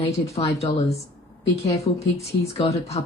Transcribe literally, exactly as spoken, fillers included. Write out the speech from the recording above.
Five dollars. Be careful, pigs, he's got a puppy.